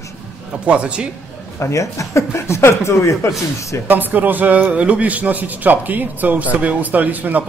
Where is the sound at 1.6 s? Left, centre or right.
Left.